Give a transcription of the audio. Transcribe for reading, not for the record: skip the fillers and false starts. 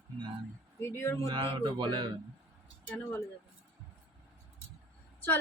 না। না, ভিডিওর মধ্যেই বলতে ওটা বলা যাবে না। কেন বলা যাবে না? চল।